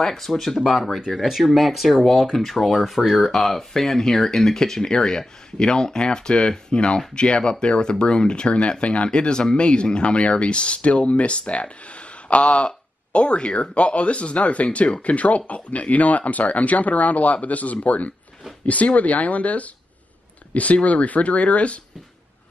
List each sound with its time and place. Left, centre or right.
0.0 s speech: centre
1.1 s speech: centre
3.2 s speech: centre; by 21.7 s left